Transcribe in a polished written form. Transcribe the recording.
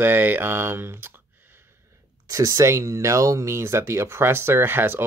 To say no means that the oppressor has